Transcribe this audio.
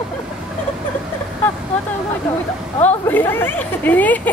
あ、また動いた。動いた。あ、動いた。